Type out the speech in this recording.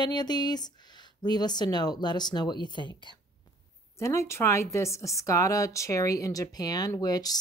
Any of these? Leave us a note. Let us know what you think. Then I tried this Escada Cherry in Japan, which